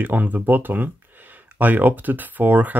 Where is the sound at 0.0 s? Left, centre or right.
Right.